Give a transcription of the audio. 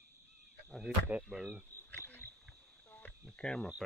I hit that bird. My camera fell.